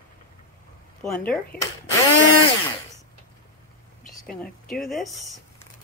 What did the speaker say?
Blender here. I'm just going to do this.